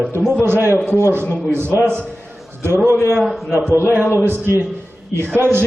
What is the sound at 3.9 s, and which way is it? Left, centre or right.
Speech, right.